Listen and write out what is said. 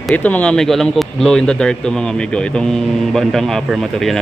Ito mga amigo, alam ko glow in the dark to mga amigo. Itong bandang upper material.